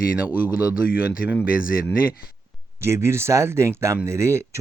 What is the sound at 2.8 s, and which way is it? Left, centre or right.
Speech, right.